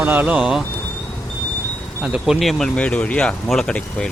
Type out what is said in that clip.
போனாலும் அந்த பொன்னியம்மன் மேடு வழியாக மூலக்கடைக்கு போயிடலாம்.